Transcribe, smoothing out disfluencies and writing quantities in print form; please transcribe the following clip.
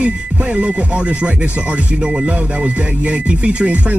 Playing local artists right next to artists you know and love. That was Daddy Yankee featuring Prince.